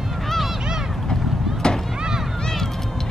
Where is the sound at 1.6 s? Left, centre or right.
Left.